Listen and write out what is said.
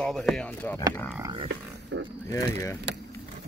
All the hay on top of you. Yeah, yeah.